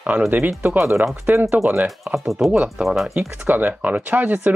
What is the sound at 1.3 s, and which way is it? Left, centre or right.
Speech, right.